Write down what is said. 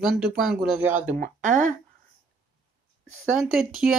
22 points, goal average de moins 1. Saint-Étienne.